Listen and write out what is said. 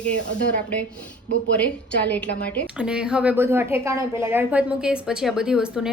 કે અધર આપણે બપોરે ચાલે એટલા માટે. અને હવે બધું આ ઠેકાણે પહેલાં દાળ ભાત મૂકીશ, પછી આ બધી વસ્તુને.